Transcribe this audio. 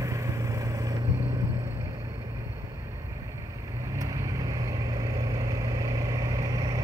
(no speech)